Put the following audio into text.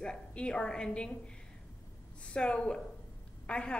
That ER ending. So I have